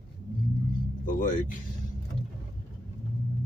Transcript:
The lake.